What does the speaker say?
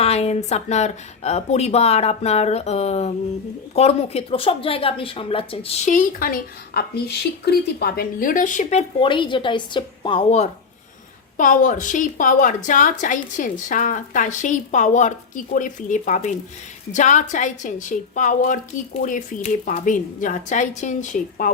Clients, আপনার পরিবার, আপনার কর্মক্ষেত্র, সব জায়গা আপনি সামলাচ্ছেন, সেইখানে আপনি স্বীকৃতি পাবেন। লিডারশিপের পরেই যেটা এসছে পাওয়ার। পাওয়ার, সেই পাওয়ার যা চাইছেন সেই পাওয়ার কি করে ফিরে পাবেন? যা চাইছেন সেই পাওয়ার কি করে ফিরে পাবেন? যা চাইছেন সেই পাওয়ার।